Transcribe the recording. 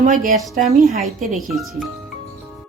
সময় গ্যাসটা আমি হাইতে রেখেছি।